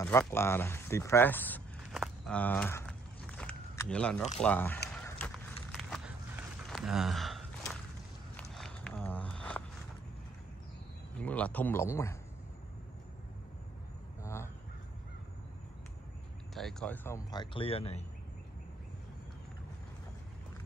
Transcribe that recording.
Rất là depressed, nghĩa là rất là giống là thung lũng mà. Đó. Cây cối không phải clear này.